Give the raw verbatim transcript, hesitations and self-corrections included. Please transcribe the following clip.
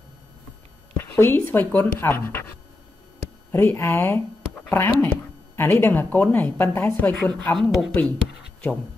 ពីរស្វ័យគុណ m រីឯប្រាំអានេះដឹងតែគុណហើយប៉ុន្តែស្វ័យគុណ m បូកពីរជុំ។